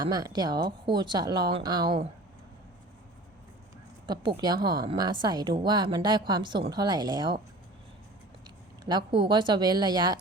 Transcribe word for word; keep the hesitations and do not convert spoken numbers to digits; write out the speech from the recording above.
อ่ะเดี๋ยวครูจะลองเอา กระปุกยาหอมมาใส่ดูว่ามันได้ความสูงเท่าไหร่แล้ว แล้วครูก็จะเว้นระยะ